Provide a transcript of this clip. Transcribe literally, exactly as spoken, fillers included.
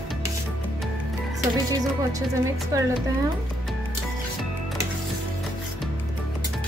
सभी चीज़ों को अच्छे से मिक्स कर लेते हैं हम।